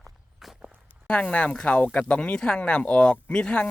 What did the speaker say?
ทางน้ำเข้าก็ต้องมีทางน้ำออก มีทาง